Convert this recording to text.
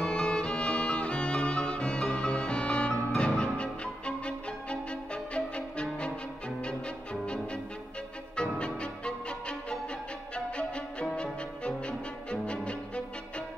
(no speech)